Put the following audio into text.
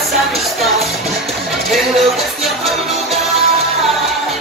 Amistad, en este otro lugar.